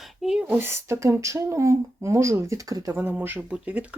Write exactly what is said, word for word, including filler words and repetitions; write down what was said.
І ось таким чином можу відкрита, вона може бути відкрита.